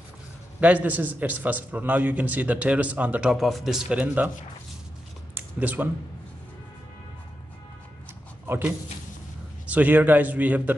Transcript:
Guys, this is its first floor. Now you can see the terrace on the top of this veranda, this one. Okay, so here guys we have the